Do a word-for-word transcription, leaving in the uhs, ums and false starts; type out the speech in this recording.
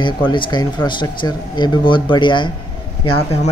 है कॉलेज का इंफ्रास्ट्रक्चर, ये भी बहुत बढ़िया है। यहाँ पे हमारे।